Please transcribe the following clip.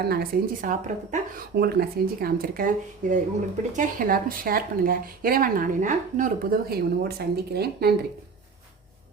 நாங்கள் செஞ்சு சாப்பிட்றதுக்கு தான் உங்களுக்கு நான் செஞ்சு காமிச்சிருக்கேன். இதை உங்களுக்கு பிடிச்ச எல்லாருக்கும் ஷேர் பண்ணுங்கள். இறைவன் நாடினால் இன்னொரு புது வகை உணவோடு சந்திக்கிறேன். நன்றி.